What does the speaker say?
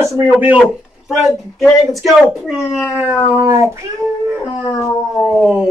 Mobile, Fred, gang, let's go.